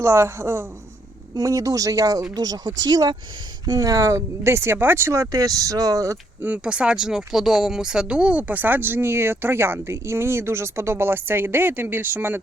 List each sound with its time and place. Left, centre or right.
0.0 s a woman's voice: right
1.4 s speech: right
2.3 s speech: right
3.7 s speech: right
6.4 s speech: centre